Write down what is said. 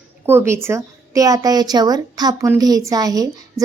कोबीचं, ते आता याच्यावर थापून घ्यायचं आहे.